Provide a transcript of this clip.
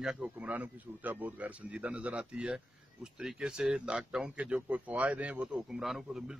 के हुक्मरानों की सूरत बहुत गैर संजीदा नज़र आती है। उस तरीके से लॉकडाउन के जो कोई फ़वाइद हैं वो तो हुक्मरानों को तो मिल।